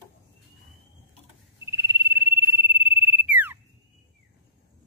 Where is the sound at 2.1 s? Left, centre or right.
Centre.